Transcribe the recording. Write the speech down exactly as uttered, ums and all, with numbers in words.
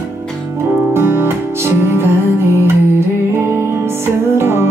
시간이 흐를수록.